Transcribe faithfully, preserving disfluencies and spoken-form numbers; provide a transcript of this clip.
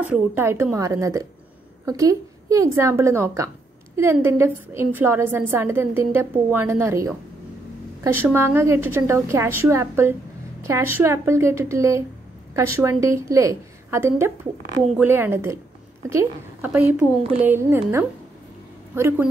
ഫ്രൂട്ടായിട്ട് മാറുന്നത്. ഓക്കെ, ഈ എക്സാമ്പിൾ നോക്കാം. ഇതെന്തിന്റെ ഇൻഫ്ലോറസൻസ് ആണ്, ഇതെന്തിന്റെ പൂവാണെന്ന് അറിയോ? കശുമാങ്ങ കേട്ടിട്ടുണ്ടോ? Cashew apple, cashew apple കേട്ടിട്ടില്ലേ? കശുവണ്ടി അല്ലേ? അതിന്റെ പൂങ്കുലയാണിതിൽ. ഓക്കെ, അപ്പോൾ ഈ പൂങ്കുലയിൽ നിന്നും ഒരു കുഞ്ഞ്